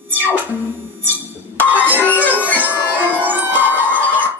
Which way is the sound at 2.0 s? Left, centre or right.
Left.